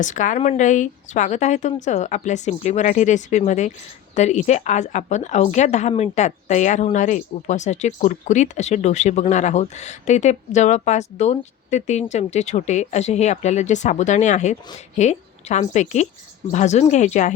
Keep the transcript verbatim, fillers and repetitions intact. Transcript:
नमस्कार मंडळी, स्वागत आहे तुमचं आपल्या सिम्पली मराठी रेसिपीमध्ये. तर इथे आज आपण अवघ्या दहा मिनिटात तयार होणारे उपवासाचे कुरकुरीत असे डोसे बघणार आहोत. तर इथे जवळपास दोन ते तीन चमचे छोटे असे हे आपल्याला जे साबुदाणे आहेत हे छानपैकी भाजून घ्यायचे आहे.